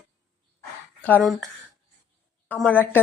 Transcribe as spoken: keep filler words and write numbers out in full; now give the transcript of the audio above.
কারণ আমার একটা।